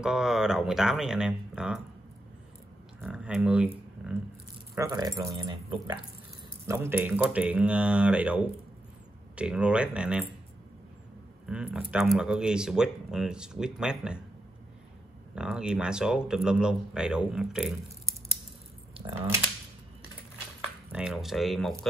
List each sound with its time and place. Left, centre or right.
0.0 s speech: centre
3.0 s speech: centre
11.4 s speech: centre
15.3 s speech: centre
20.9 s speech: centre